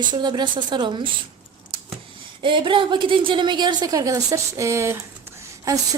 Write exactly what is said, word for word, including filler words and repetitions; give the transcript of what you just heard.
Şurada biraz hasar olmuş. Ee, biraz paket incelemeye gelirsek arkadaşlar. E, yani.